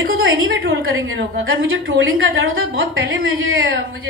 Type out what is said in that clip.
को तो anyway troll करेंगे लोग। अगर मुझे ट्रोलिंग का डर होता, बहुत पहले मुझे।